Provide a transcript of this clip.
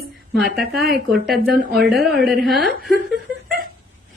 मग आता काय, कोर्टात जाऊन ऑर्डर ऑर्डर हा.